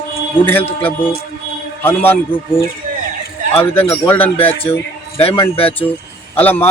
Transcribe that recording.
Good health club, Hanuman group, ఆ విధంగా golden batch, diamond batch, అలా మా.